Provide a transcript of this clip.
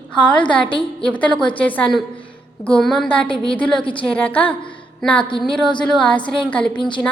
Hall దాటి యువతలకు వచ్చేశాను. గుమ్మం దాటి వీధిలోకి చేరాక నాకిన్ని రోజులు ఆశ్రయం కల్పించిన.